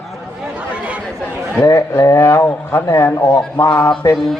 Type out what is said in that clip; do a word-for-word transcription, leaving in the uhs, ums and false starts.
และแล้วคะแนนออกมาเป็น